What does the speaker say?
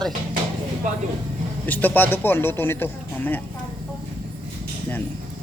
Estopado. Estopado po ang luto nito mamaya. Yan.